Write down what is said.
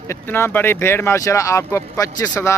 इतना बड़ी भेड़ माशाल्लाह आपको 25,000।